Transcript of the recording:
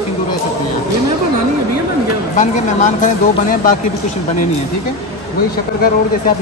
रह सकते हैं। ये मैं बना नहीं, अभी ये बन गया। बन के मेहमान खड़े, दो बने, बाकी भी कुछ बने नहीं है, ठीक है। वही शकरगढ़ रोड जैसे आप।